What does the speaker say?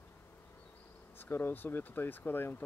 Skoro sobie tutaj składają